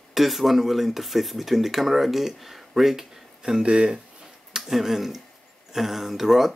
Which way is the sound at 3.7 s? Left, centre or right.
Right.